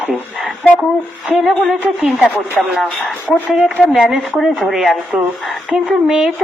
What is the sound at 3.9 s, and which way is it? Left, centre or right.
A woman's voice, centre.